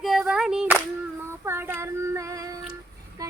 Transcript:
ഭഗവനിരുന്നു പടർന്ന്.